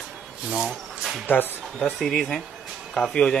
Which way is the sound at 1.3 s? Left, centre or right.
Left.